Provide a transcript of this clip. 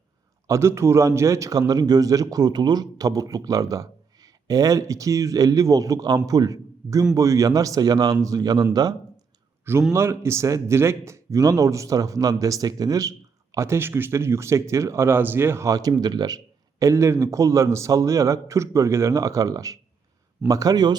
Adı Turanca'ya çıkanların gözleri kurutulur tabutluklarda. Eğer 250 voltluk ampul gün boyu yanarsa yanağınızın yanında, Rumlar ise direkt Yunan ordusu tarafından desteklenir, ateş güçleri yüksektir, araziye hakimdirler. Ellerini kollarını sallayarak Türk bölgelerine akarlar. Makarios.